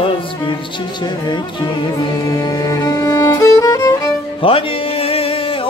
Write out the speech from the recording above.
Bir çiçek gibi. Hani.